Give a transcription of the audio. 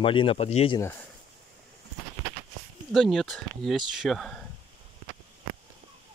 Малина подъедена. Да нет, есть еще.